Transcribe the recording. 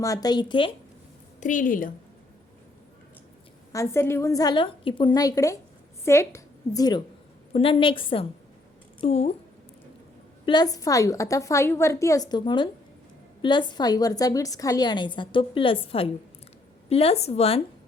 मग आता इथे थ्री लिहिलं. आन्सर लिहून झालं की पुन्हा इकडे सेट झिरो. पुन्हा next sum, 2 plus 5. आता फाईव्ह वरती असतो म्हणून प्लस फाईव्ह, वरचा बीट्स खाली आणायचा, तो +5 +1.